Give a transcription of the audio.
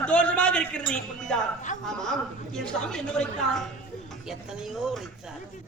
சந்தோஷமாக இருக்கிறது உண்மைதான். ஆமாம், என் சுவாமி என்ன உரைத்தார்? எத்தனையோ உரைத்தார்.